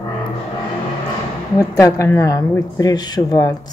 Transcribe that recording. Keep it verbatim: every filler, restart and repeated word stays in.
Вот так она будет пришиваться.